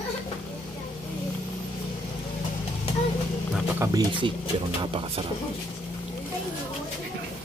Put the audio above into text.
Napaka-basic pero napakasarap.